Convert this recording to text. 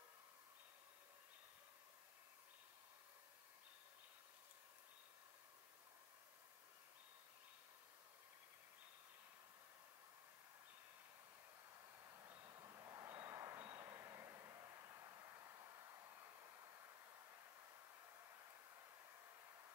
(no speech)